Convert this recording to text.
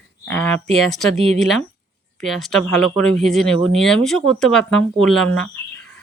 পেঁয়াজটা দিয়ে দিলাম। পেঁয়াজটা ভালো করে ভেজে নেব। নিরামিষও করতে পারতাম, করলাম না।